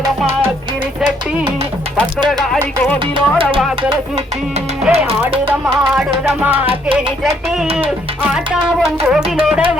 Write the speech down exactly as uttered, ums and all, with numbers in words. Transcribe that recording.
அக்கினி சட்டி பத்திரகாளி கோவிலோர வாசல சுத்தி. ஏ ஆடுதம்மா ஆடுதம்மா அக்கினி சட்டி ஆத்தாவும் கோவிலோட.